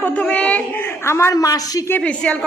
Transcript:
প্রথমে আমার মাসিকে ফেসিয়াল।